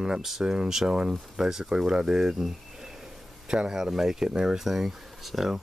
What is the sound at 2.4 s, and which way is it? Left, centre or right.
Cricket, centre.